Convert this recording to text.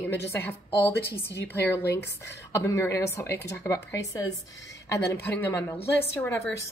Images. I have all the TCGplayer links up in me right now so I can talk about prices, and then I'm putting them on the list or whatever.